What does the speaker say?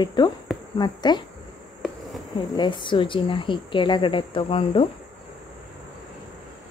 ಬಿಟ್ಟು ಮತ್ತು ಇಲ್ಲೇ ಸೂಜಿನ ಹೀಗೆ ಕೆಳಗಡೆ ತಗೊಂಡು.